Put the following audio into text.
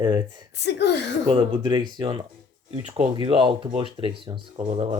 Evet. Skoda. Skoda bu direksiyon 3 kol gibi altı boş direksiyon Skoda'da var.